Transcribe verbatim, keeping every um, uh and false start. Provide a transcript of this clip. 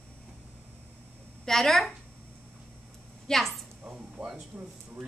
Better? Yes. Um, why didn't you put a three?